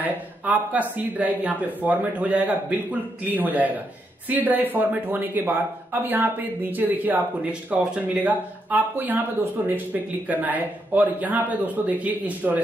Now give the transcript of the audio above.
है, आपका C drive यहाँ पे फॉर्मेट हो जाएगा, बिल्कुल क्लीन हो जाएगा। C drive format होने के बाद अब यहाँ पे नीचे देखिए आपको नेक्स्ट का ऑप्शन मिलेगा, आपको यहाँ पे दोस्तों नेक्स्ट पे क्लिक करना है और यहाँ पे दोस्तों देखिए इंस्टॉलेशन।